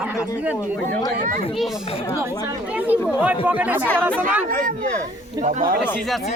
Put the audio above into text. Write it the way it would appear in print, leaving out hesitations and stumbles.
ওই পকেটে সিজার আছে না? সিজার।